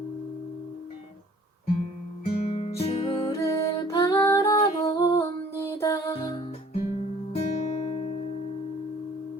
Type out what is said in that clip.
주를 바라봅니다.